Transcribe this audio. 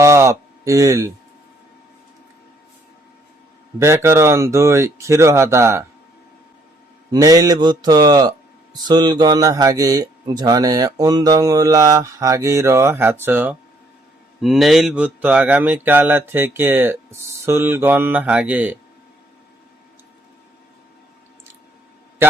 অপ ইল। ব্যাকরণ 2 খিরোহাদা। নেইলবুথ সুলগনহাগি ঝনে উন্দংউলা হাগিরো হ্যাচ। নেইলবুথ আগামীকাল থেকে, সুলগনহাগি।